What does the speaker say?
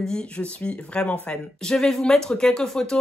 Je suis vraiment fan. Je vais vous mettre quelques photos.